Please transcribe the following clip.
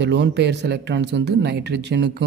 Lone pairs electrons வந்து நைட்ரஜனுக்கும்.